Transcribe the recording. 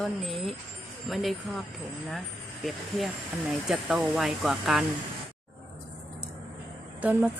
ต้นนี้ไม่ได้ครอบถุงนะ เปรียบเทียบอันไหนจะโตไวกว่ากัน ต้นมะ